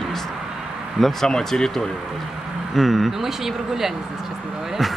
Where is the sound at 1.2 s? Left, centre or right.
Centre.